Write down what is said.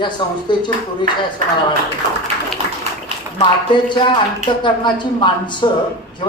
या संस्थेची पुरेशी आहे असं मला वाटतं. मातेच्या अंतकरणाची माणसं जेव्हा